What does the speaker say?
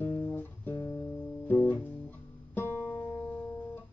(no speech)